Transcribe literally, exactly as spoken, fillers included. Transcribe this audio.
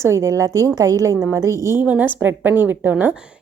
So இது எல்லாத்தையும் கையில் இந்த மாதிரி ஈவனாக ஸ்ப்ரெட் பண்ணி விட்டோன்னா.